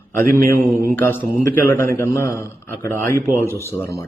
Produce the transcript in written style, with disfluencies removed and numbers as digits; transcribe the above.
అది మేము ఇంకాస్త ముందుకెళ్ళడానికన్నా అక్కడ ఆగిపోవాల్సి వస్తుంది అనమాట.